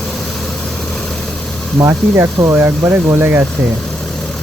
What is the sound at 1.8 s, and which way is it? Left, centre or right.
Speech, right.